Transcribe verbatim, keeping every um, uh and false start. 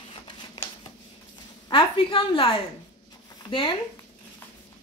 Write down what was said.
African lion. Then.